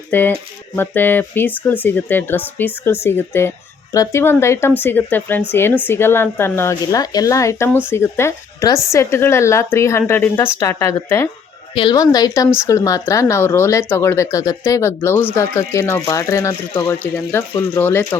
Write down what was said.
ಮತ್ತೆ ಪೀಸ್ಗಳು ಸಿಗುತ್ತೆ, ಡ್ರೆಸ್ ಪೀಸ್ಗಳು ಸಿಗುತ್ತೆ, ಪ್ರತಿಯೊಂದು ಐಟಮ್ ಸಿಗುತ್ತೆ ಫ್ರೆಂಡ್ಸ್. ಏನು ಸಿಗಲ್ಲ ಅಂತ ಅನ್ನೋ ಹಾಗಿಲ್ಲ, ಎಲ್ಲ ಐಟಮು ಸಿಗುತ್ತೆ. ಡ್ರೆಸ್ ಸೆಟ್ಗಳೆಲ್ಲ 300ಇಂದ ಸ್ಟಾರ್ಟ್ ಆಗುತ್ತೆ. ಕೆಲವೊಂದು ಐಟಮ್ಸ್ಗಳು ಮಾತ್ರ ನಾವು ರೋಲೇ ತೊಗೊಳ್ಬೇಕಾಗತ್ತೆ. ಇವಾಗ ಬ್ಲೌಸ್ಗೆ ಹಾಕೋಕ್ಕೆ ನಾವು ಬಾರ್ಡ್ರ್ ಏನಾದರೂ ತೊಗೊಳ್ತೀವಿ ಅಂದರೆ ಫುಲ್ ರೋಲೇ.